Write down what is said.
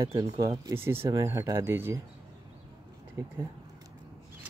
तो उनको आप इसी समय हटा दीजिए, ठीक है।